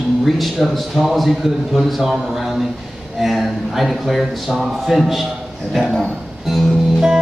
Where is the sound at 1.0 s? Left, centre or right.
Centre.